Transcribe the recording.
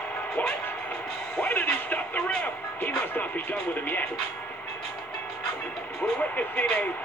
What? Why did he stop the ref? He must not be done with him yet. We're witnessing a